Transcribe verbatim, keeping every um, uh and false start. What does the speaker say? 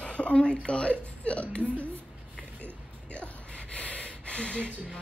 Oh my God. Mm-hmm. Yeah.